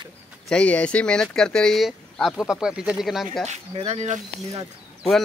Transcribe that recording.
चाहिए, ऐसे ही मेहनत करते रहिए। आपको पापा पिताजी का नाम क्या है? मेरा निनाद। पूरा।